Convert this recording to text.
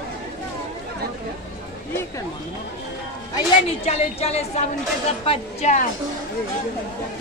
आइए नी, 40 40 साबुन के साथ 50।